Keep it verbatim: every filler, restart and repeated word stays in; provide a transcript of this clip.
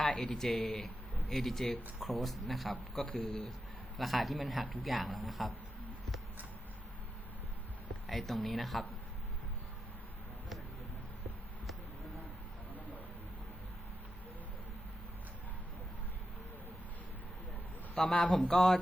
A D J A D J close นะครับ ก็คือราคาที่มันหักทุกอย่างแล้วนะครับ ไอ้ตรงนี้นะครับ ต่อมาผมก็